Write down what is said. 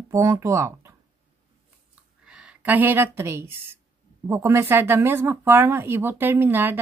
Ponto alto. Carreira 3. Vou começar da mesma forma e vou terminar da